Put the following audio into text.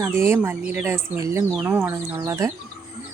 അതേ മല്ലിയിലയുടെ സ്മെല്ലും ഗുണവുമാണ് ഇതിനുള്ളത്.